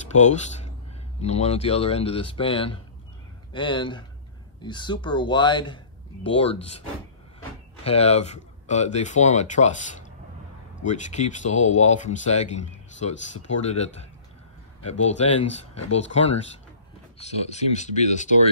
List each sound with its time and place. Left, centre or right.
0.1 s speech: left
7.8 s speech: centre